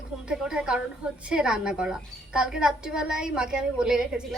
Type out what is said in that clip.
ঘুম থেকে ওঠার কারণ হচ্ছে রান্না করা। কালকে রাত্রিবেলায় মাকে আমি বলে রেখেছিলাম।